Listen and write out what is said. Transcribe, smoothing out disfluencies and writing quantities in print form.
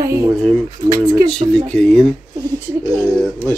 المهم هادشي اللي كاين. الله.